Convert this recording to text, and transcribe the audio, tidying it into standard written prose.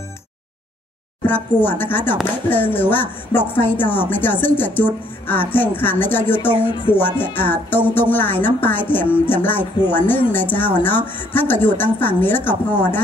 ประกวดนะคะ ดอกไม้เพลิงหรือว่าบอกไฟดอกนะเจ้า ซึ่งจะจุดแข่งขันนะเจ้า อยู่ตรงขัว ตรงหล่ายน้ำปายแถมหล่ายขัวนึ่งนะเจ้าเนาะ ท่านก็อยู่ตางฝั่งนี้แล้วก็ผ่อได